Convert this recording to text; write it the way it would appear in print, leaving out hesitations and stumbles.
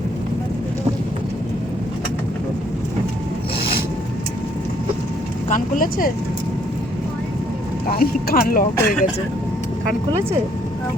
কান খুলেছে? কান কান লক হয়ে গেছে। কান খুলেছে?